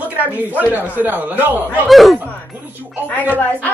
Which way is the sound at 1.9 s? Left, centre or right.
Centre.